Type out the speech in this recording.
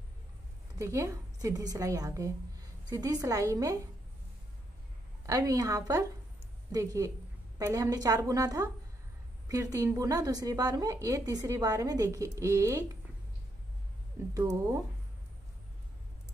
तो देखिए सीधी सिलाई आ गई। सीधी सिलाई में अब यहाँ पर देखिए पहले हमने 4 बुना था, फिर 3 बुना दूसरी बार में, ये तीसरी बार में देखिए 1 2।